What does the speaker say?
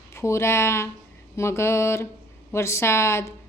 ફોરા, મગર, વરસાદ.